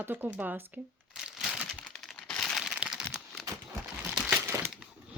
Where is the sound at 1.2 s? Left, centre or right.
Centre.